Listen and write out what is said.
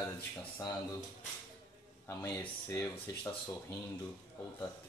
Descansando, amanheceu, você está sorrindo ou está